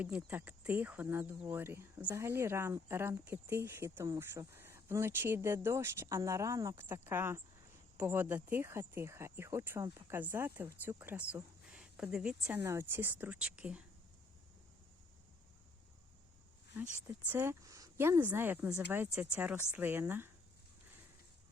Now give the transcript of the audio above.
Сьогодні так тихо на дворі. Взагалі ранки тихі, тому що вночі йде дощ, а на ранок така погода тиха-тиха. І хочу вам показати оцю красу. Подивіться на оці стручки. Бачите, це, я не знаю, як називається ця рослина.